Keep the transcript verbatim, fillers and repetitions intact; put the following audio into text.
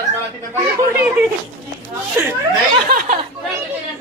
नहीं।